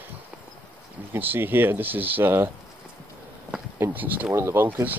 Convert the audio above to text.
You can see here, this is entrance to one of the bunkers.